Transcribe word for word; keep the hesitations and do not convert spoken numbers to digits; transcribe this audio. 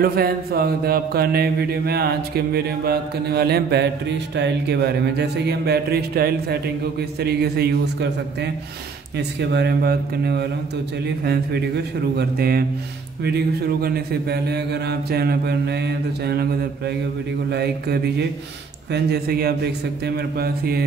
Hello friends, स्वागत है आपका नए वीडियो में। आज के वीडियो में बात करने वाले हैं बैटरी स्टाइल के बारे में। जैसे कि हम battery style setting को किस तरीके से यूज़ कर सकते हैं, इसके बारे में बात करने वाला हूं। तो चलिए फ्रेंड्स, वीडियो को शुरू करते हैं। वीडियो को शुरू करने से पहले अगर आप चैनल पर नए हैं तो चैनल को सब्सक्राइब कर वीडियो को लाइक कर दीजिए। फ्रेंड्स, जैसे कि आप देख सकते हैं मेरे पास ये।